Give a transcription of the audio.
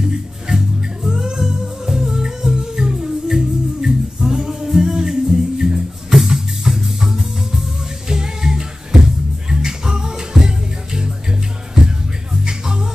Ooh, all right, baby. Oh, yeah. Oh, baby.